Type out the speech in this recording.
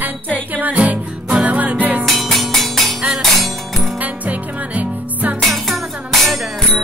And take your money. All I wanna do is and take your money. Some, murder.